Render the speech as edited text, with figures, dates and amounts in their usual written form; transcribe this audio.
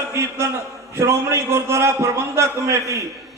Kirtan Shiromani Gurdwara Parbandhak committee.